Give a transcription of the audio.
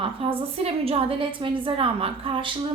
Fazlasıyla mücadele etmenize rağmen karşılığını